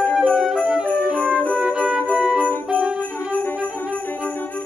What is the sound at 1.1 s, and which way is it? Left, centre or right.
Music, right.